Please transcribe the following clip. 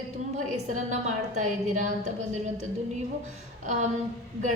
ತುಂಬ ಹೆಸರನ್ನು ಮಾಡ್ತಾ ಇದ್ದೀರಾ ಅಂತ ಬಂದಿರುವಂಥದ್ದು. ನೀವು.